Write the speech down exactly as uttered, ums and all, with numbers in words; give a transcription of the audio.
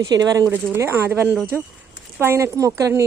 శనివారం కూడా చూడలే. ఆదివారం రోజు పైన మొక్కలకు.